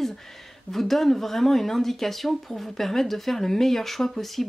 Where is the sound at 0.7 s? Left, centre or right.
Centre.